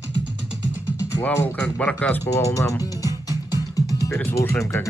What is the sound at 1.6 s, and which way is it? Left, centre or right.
Speech, centre.